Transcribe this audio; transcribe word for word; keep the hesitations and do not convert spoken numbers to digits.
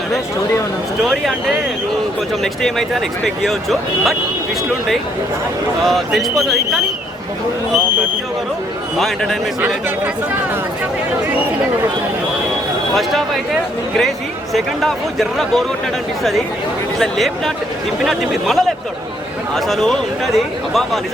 Story story అంటే నువ్వు కొంచెం నెక్స్ట్ ఏమైతే అని ఎక్స్పెక్ట్ చేయవచ్చు, బట్ ట్విస్ట్లు ఉంటాయి, ఆ, తెలిసిపోతుంది. కానీ ఆ, ప్రతి ఒక్కరు బాగా ఎంటర్టైన్మెంట్ ఫీల్ అవుతారు. ఫస్ట్ హాఫ్ అయితే crazy, second half జర్ర bore కొట్టినట్టు అనిపిస్తుంది. ఇట్లా లేపినట్టు దింపినట్టు దింపి మళ్ళీ లేపుతాడు, అసలు ఉంటుంది. అబ్బా.